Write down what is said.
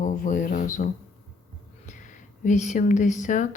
Виразу. 80.